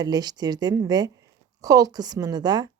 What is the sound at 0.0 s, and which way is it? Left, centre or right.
A woman's voice, centre.